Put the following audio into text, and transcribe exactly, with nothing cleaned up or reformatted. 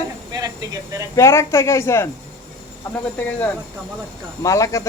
Perak থেকে আইছেন। আপনি কোথা থেকে আইছেন? মালাক্কা।